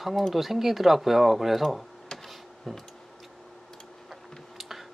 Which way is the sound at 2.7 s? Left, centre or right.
Centre.